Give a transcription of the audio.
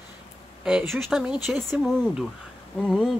É justamente esse mundo, um mundo